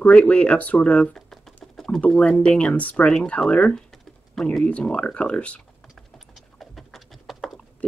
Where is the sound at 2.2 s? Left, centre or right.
Left.